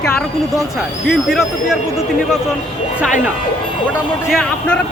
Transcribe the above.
কি আরো কোনো দল চায়? বিএনপিরা তো পিয়ার পদ্ধতি নির্বাচন চায় না। মোটামুটি যে আপনারা।